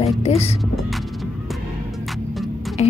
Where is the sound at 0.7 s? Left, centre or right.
Centre.